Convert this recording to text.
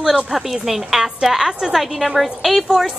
Little puppy is named Asta. Asta's ID number is A4.